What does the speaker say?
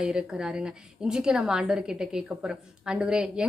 இருக்கிறாருங்க. இன்றைக்கு நம்ம ஆண்டவர்கிட்ட கேட்க போறோம், ஆண்டவரே.